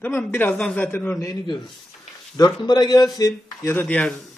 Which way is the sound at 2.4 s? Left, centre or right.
Left.